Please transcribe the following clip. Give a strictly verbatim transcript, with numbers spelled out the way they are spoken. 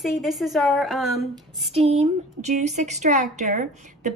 See, this is our um, steam juice extractor. The